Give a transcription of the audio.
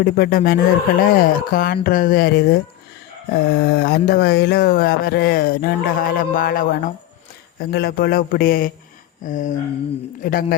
இப்படிப்பட்ட மனிதர்களை காண்றது அரிது. அந்த வகையில் அவர் நீண்ட காலம் வாழ வேணும். எங்களை போல் இப்படி இடங்கள்.